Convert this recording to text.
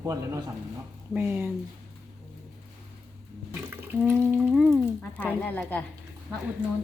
ควรแล้วเนาะสั่นเนาะ แม่น มาถ่ายแล้วแล้วก็มาอุดหนุน